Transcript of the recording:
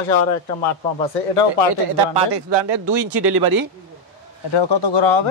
আর একটা মাঠ পাম্প আছে, এটাও এটা পার্টেক্স ব্র্যান্ডের 2 ইঞ্চি ডেলিভারি। এটাও কত করা হবে?